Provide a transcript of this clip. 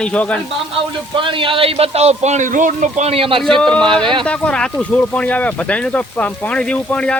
શોગન. મામા, ઓલું પાણી આવે એ બતાવો, પાણી, રોડ નું પાણી અમારા ક્ષેત્રમાં આવે. કો રાતું છોડ પાણી આવે, બધાને તો પાણી જેવું પાણી આવે.